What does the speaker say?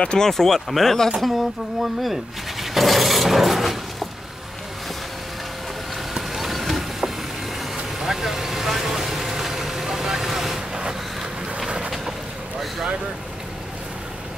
Left him alone for what, a minute? I left him alone for 1 minute. Back up, keep on going. Keep on backing up. All right, driver.